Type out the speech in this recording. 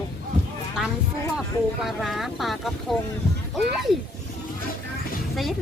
ตำซั่วปูปลาร้าปลากระพงอุ้ย ซีด.